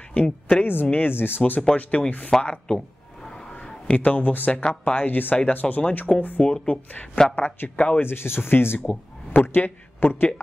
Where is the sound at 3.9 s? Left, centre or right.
Left.